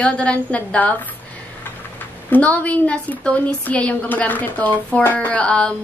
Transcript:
Deodorant na Dove. Knowing na si Tony Sia yung gumagamit ito for